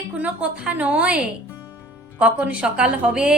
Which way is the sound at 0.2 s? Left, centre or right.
Right.